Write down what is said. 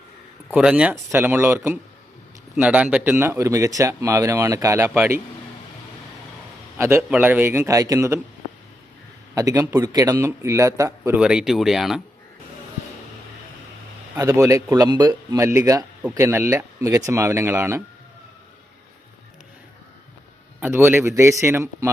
കുറഞ്ഞ സ്ഥലമുള്ളവർക്കും നടാൻ പറ്റുന്ന ഒരു മികച്ച മാവിനമാണ് കാലാപ്പാടി. അത് വളരെ വേഗം കായ്ക്കുന്നതും അധികം പുഴുക്കേടൊന്നും ഇല്ലാത്ത ഒരു വെറൈറ്റി കൂടിയാണ്. അതുപോലെ കുളമ്പ്, മല്ലിക ഒക്കെ നല്ല മികച്ച മാവിനങ്ങളാണ്. അതുപോലെ വിദേശയിനം.